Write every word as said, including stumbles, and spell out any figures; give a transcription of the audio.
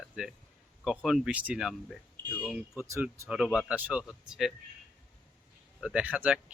যে কখন বৃষ্টি নামবে এবং প্রচুর ঝড়ো বাতাসও হচ্ছে। তো দেখা যাক।